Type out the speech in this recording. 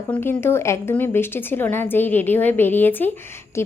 তখন কিন্তু একদমই বৃষ্টি ছিল না, যেই রেডি হয়ে বেরিয়েছি।